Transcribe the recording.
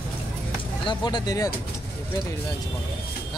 ஆனால் போட்டால் தெரியாது, எப்போயும் வீடு தான் நினச்சிப்பாங்க.